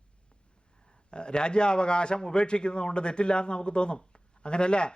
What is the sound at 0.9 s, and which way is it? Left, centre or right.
A man's voice, left.